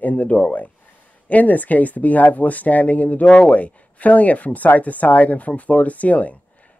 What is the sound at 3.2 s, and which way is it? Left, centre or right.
Speech, centre.